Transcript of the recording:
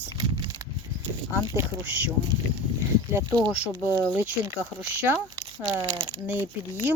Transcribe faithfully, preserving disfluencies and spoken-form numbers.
Антихрущом. Для того, щоб личинка хруща не під'їла.